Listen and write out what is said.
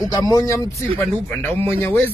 Ukamonya mutsipa ndikubva ndaumonya wese.